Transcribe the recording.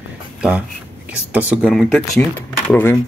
Tá? Que está sugando muita tinta.